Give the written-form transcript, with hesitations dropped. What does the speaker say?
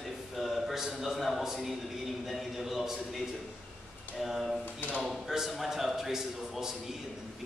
If a person doesn't have OCD in the beginning, then he develops it later. Person might have traces of OCD in the